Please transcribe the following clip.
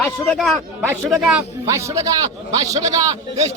2200 টাকা, 2200 টাকা, 2200 টাকা, 2200 টাকা।